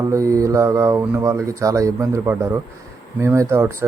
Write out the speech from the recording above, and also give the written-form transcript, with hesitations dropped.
ఇలాగా ఉన్న వాళ్ళకి చాలా ఇబ్బందులు పడ్డారు. మేమైతే అటు సైడ్.